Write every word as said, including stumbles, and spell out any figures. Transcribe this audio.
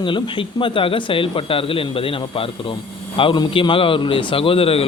ஹிக்மத்தாக செயல்பட்டார்கள் என்பதை நம்ம பார்க்கிறோம். அவர்கள் முக்கியமாக அவர்களுடைய சகோதரர்கள்.